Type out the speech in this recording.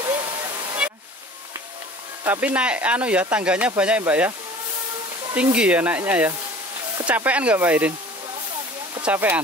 Tapi naik anu ya, tangganya banyak Mbak ya. Tinggi ya naiknya ya. Kecapean nggak Mbak Irin? Kecapean.